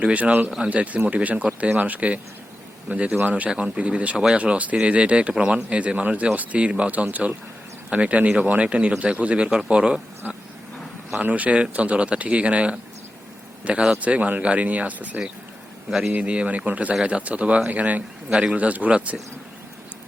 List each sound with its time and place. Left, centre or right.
0.0 s speech: right
15.9 s a man's voice: centre
16.2 s speech: right